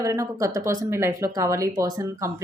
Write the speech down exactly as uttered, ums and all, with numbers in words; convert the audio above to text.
ఎవరైనా ఒక కొత్త పర్సన్ మీ లైఫ్లో కావాలి, ఈ పర్సన్ కంప్లీట్.